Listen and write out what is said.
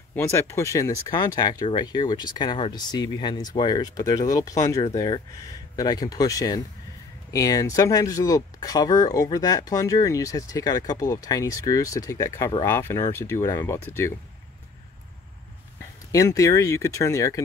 Once I push in this contactor right here, which is kind of hard to see behind these wires, but there's a little plunger there that I can push in. And sometimes there's a little cover over that plunger, and you just have to take out a couple of tiny screws to take that cover off in order to do what I'm about to do. In theory, you could turn the air